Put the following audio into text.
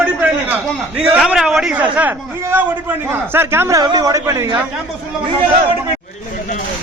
Camera உடைங்க sir. Sir, நீங்க தான் ஓடி பண்ணீங்க. சார், கேமரா எப்படி உடை பண்ணுவீங்க? நீங்க தான்.